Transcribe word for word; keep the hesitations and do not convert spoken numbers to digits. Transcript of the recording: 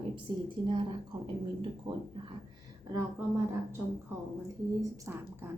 FC ที่น่ารักของเอมมินทุกคนนะคะ เราก็มารับชมของวันที่ ยี่สิบสาม กัน